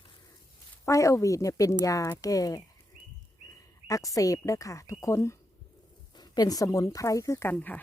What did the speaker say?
Fireweed เนี่ยเป็นยาแก้ อักเสบเด้อค่ะ ทุกคน เป็นสมุนไพรคือกันค่ะ